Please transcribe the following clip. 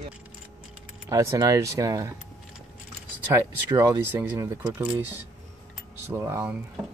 Alright, so now you're just gonna screw all these things into the quick release. Just a little Allen.